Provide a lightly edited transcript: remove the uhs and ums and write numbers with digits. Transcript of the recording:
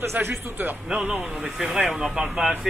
À sa juste hauteur. Non, non, non, mais c'est vrai, on n'en parle pas assez.